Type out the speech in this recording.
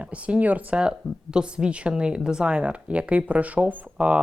Senior – це досвідчений дизайнер, який пройшов.